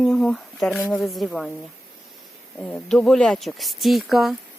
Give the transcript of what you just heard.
Терміну визрівання. До болячок стійка.